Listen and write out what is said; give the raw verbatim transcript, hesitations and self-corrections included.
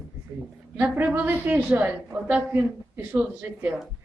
На превеликий жаль, отак він пішов з життя.